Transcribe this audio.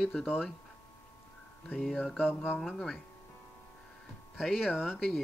Tụi tôi thì cơm ngon lắm các bạn. Thấy cái gì.